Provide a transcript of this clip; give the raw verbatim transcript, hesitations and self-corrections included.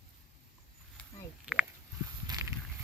ให้เกียรติ